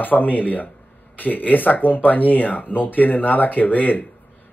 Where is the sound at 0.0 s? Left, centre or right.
Left.